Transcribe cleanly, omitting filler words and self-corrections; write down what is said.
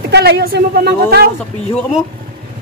Kalayo sa imo pamangkot, haw? Oo, sa piho kamo.